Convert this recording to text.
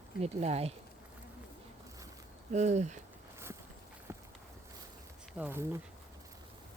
งึดหลาย เออ สองนะ